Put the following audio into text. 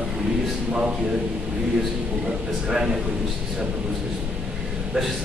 Полилевски малкия и Полилевски богат, безкрайния поетически свят на българското. Беше.